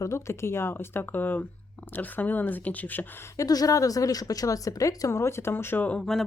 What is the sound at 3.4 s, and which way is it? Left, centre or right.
A woman's voice, left.